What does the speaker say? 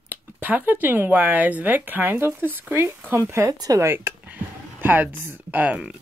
Packaging wise, they're kind of discreet compared to like pads.